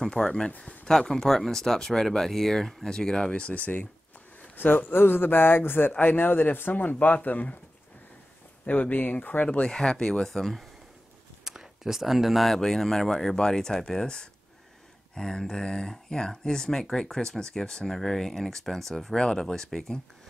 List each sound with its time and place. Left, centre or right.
0.1 s speech: centre
3.3 s speech: left
4.6 s speech: left
8.6 s speech: left
9.5 s speech: left
10.2 s speech: centre
11.4 s a sound: centre
12.4 s speech: centre
19.1 s speech: centre